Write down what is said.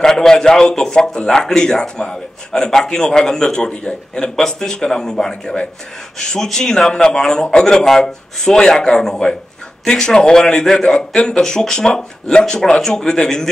કાઢવા જાઓ તો ફક્ત લાકડી જ હાથમાં આવે અને બાકીનો ભાગ અંદર ચોંટી જાય, એને મસ્તિષ્ક નામનું બાણ કહેવાય. સૂચિ નામના બાણનો અગ્રભાગ સોય આકારનો હોય, તીક્ષ્ણ હોવાને લીધે તે અત્યંત સૂક્ષ્મ, લક્ષ્ય પણ અચૂક રીતે વિંધી.